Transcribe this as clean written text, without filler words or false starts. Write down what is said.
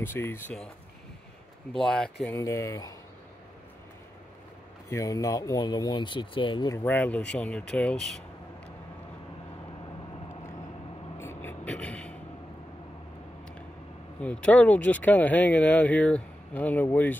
He's black and you know, not one of the ones that little rattlers on their tails. The turtle just kind of hanging out here. I don't know what he's